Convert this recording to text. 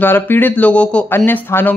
द्वारा पीड़ित लोगों को अन्य स्थानों।